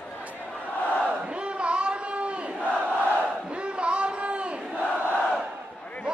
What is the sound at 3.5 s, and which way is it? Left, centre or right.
Battle cry, right.